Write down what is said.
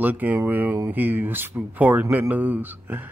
Looking when he was reporting the news.